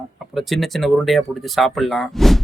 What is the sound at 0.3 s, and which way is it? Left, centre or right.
Speech, centre.